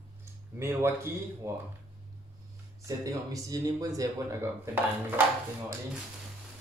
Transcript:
Milwaukee. Wah. Saya tengok mesin ni pun saya pun agak berkenan juga tengok ni.